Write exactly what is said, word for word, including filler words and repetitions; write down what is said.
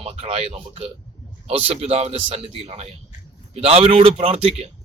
മക്കളായി നമുക്ക് ഔസേപ്പിതാവിന്റെ സന്നിധിയിൽ അണയാം. പിതാവിനോട് പ്രാർത്ഥിക്കാം.